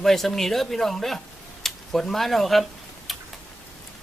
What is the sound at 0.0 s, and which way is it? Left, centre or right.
Speech, centre.